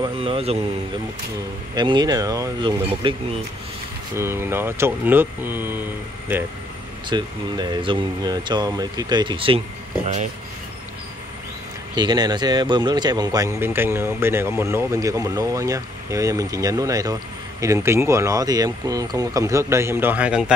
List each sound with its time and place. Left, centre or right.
0.0 s a sound: right
1.8 s speech: centre
7.1 s speech: centre
11.9 s speech: centre